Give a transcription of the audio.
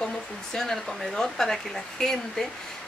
Cómo funciona el comedor para que la gente